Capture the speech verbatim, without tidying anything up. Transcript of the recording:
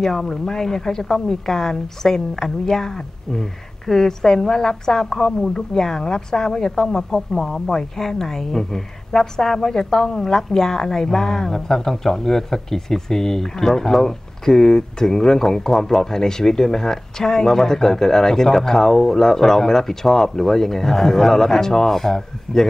ยอมหรือไม่เนี่ยเขาจะต้องมีการเซ็นอนุญาต อืม คือเซ็นว่ารับทราบข้อมูลทุกอย่าง รับทราบว่าจะต้องมาพบหมอบ่อยแค่ไหน อืม รับทราบว่าจะต้องรับยาอะไรบ้าง รับทราบต้องเจาะเลือดสักกี่ซีซีกี่ครั้ง แล้วแล้วคือถึงเรื่องของความปลอดภัยในชีวิตด้วยไหมฮะ ใช่ ว่าว่า ค่ะ ถ้าเกิดเกิดอะไรขึ้นกับเขาแล้ว ใช่ครับ เราไม่รับผิดชอบหรือว่ายังไงฮะหรือว่าเรารับผิดชอบ ครับ ยัง